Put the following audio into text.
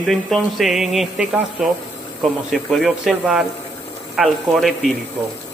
Entonces, en este caso, como se puede observar, alcohol etílico.